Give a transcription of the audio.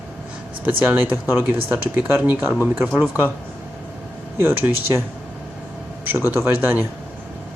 Specjalnej technologii, wystarczy piekarnik albo mikrofalówka i oczywiście przygotować danie.